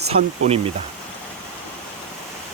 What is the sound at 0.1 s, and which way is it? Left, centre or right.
Speech, right.